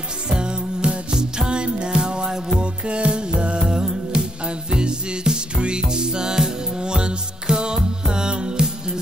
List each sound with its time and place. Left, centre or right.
0.3 s music: right
2.6 s music: right